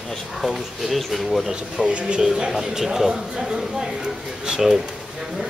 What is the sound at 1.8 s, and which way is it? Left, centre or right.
Speech, right.